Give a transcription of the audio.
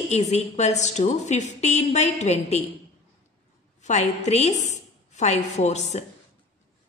Is equals to 15 by 20. 5 threes, 5 fours.